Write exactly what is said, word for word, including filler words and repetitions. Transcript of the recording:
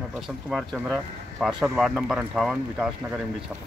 मैं बसंत कुमार चंद्रा, पार्षद ward number अंठावन, विकास नगर, इमली छापा।